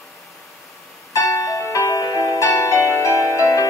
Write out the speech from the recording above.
(no speech)